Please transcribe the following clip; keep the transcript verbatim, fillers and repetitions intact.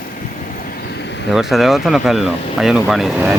એ વરસાદ આવ્યો હતો ને કાલનો, આ એનું પાણી છે.